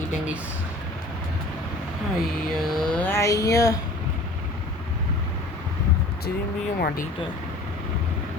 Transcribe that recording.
ஐயோ ஐயோ, திரும்பியும் மாட்டிக்கிட்டேன்.